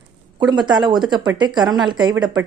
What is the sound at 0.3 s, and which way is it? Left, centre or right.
Speech, centre.